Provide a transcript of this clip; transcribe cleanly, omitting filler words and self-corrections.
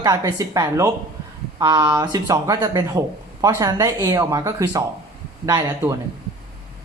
กลายเป็น 18 ลบ12 ก็จะเป็น 6 เพราะฉะนั้นได้ a ออกมาก็คือ 2 ได้แล้วตัวหนึ่ง